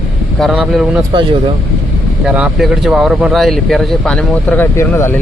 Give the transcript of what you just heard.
कारण आपल्याला ऊनच पाहिजे होतं, कारण आपल्याकडचे वावरं पण राहिले पेराचे, पाण्यामुळे तर काय पेरणं झालेलं.